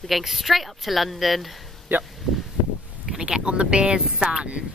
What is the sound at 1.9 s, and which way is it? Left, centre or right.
Speech, right.